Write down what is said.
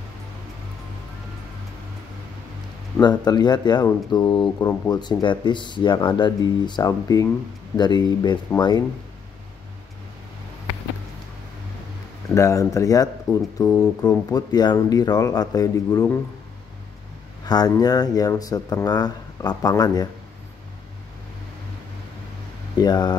Nah, terlihat ya untuk rumput sintetis yang ada di samping dari bench pemain. Dan terlihat untuk rumput yang di roll atau yang digulung hanya yang setengah lapangan ya. Ya,